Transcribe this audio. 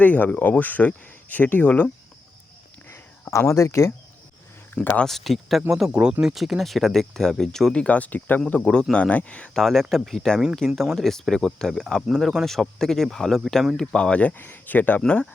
হবে অবশ্যই, সেটি হলো আমাদেরকে গাছ ঠিকঠাক মতো গ্রোথ নিচ্ছে কিনা সেটা দেখতে হবে। যদি গাছ ঠিকঠাক মতো গ্রোথ না নেয় তাহলে একটা ভিটামিন কিন্তু আমাদের স্প্রে করতে হবে। আপনাদের ওখানে সবথেকে যে ভালো ভিটামিনটি পাওয়া যায় সেটা আপনারা